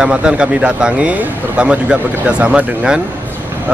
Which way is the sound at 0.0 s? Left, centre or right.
Centre.